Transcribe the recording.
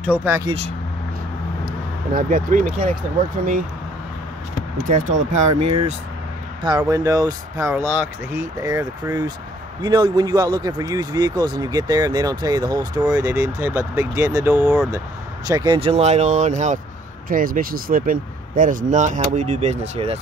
Tow package. And I've got three mechanics that work for me. We test all the power mirrors, power windows, power locks, the heat, the air, the cruise. You know, when you go out looking for used vehicles and you get there and they don't tell you the whole story, they didn't tell you about the big dent in the door, the check engine light on, how transmission slipping. That is not how we do business here. That's